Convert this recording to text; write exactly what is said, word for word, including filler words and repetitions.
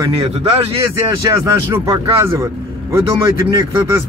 Нету. Даже если я сейчас начну показывать, вы думаете, мне кто-то